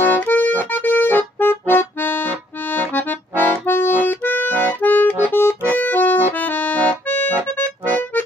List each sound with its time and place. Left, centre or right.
0.2 s accordion: left
5.3 s accordion: left
5.7 s accordion: left
7.4 s music: left